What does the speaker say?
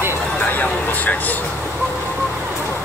ダイヤモンド白石。